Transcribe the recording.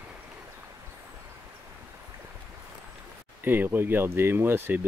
Et regardez-moi ces